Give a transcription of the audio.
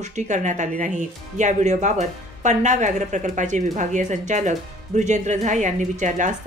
पुष्टी करण्यात आली नाही. या व्हिडिओबाबत पन्ना व्याघ्र प्रकल्पाचे विभागीय संचालक बृजेंद्र झा यांनी विचारलं असता.